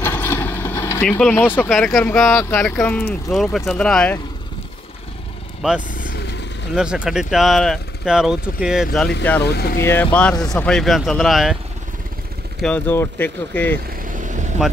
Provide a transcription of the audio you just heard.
People महोत्सव कार्यक्रम का कार्यक्रम जोरों पर चल रहा है। बस अंदर से खड्डे तैयार हो चुके हैं, जाली तैयार हो चुकी है, बाहर से सफाई अभियान चल रहा है। क्या जो ट्रैक्टर के।